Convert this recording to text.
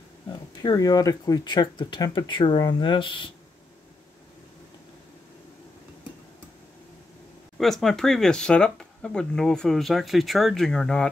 I'll periodically check the temperature on this. With my previous setup, I wouldn't know if it was actually charging or not.